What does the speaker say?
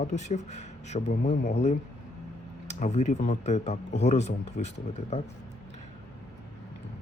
Градусів, щоб ми могли вирівняти так, горизонт виставити. Так?